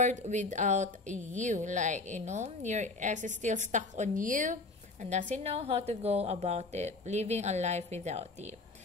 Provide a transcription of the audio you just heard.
Without you. Like, you know, your ex is still stuck on you and doesn't know how to go about it, living a life without you.